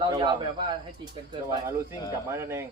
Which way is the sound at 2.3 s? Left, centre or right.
Centre.